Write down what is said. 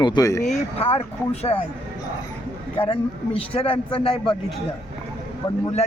होतोय. मी फार खुश आहे, कारण मिस्टरांचं नाही बघितलं, पण मुला.